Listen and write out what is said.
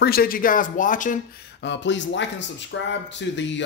Appreciate you guys watching. Please like and subscribe to the